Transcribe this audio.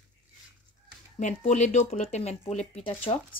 Menpo le do pulote menpo le pi ta chok.